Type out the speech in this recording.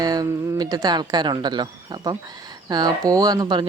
മുറ്റത്തെ ആൾക്കാരുണ്ടല്ലോ. അപ്പം പോകാമെന്ന് പറഞ്ഞു.